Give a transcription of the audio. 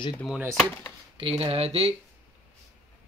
جد مناسب. كاينه هذه.